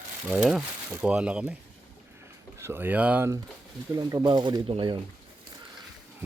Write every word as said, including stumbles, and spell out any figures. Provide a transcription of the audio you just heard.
Ayan, kukuha na kami. So ayan, ito lang trabaho ko dito ngayon.